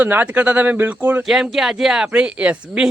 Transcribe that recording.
ના જ કરતા તમે બિલકુલ, કેમ કે આજે આપણે એસબી.